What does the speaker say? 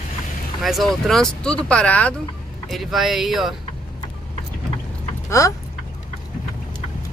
Mas, ó, o trânsito tudo parado. Ele vai aí, ó. Hã?